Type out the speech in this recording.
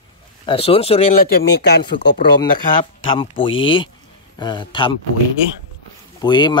ศูนย์สุรินทร์เราจะมีการฝึกอบรมนะครับทำปุ๋ย ปุ๋ย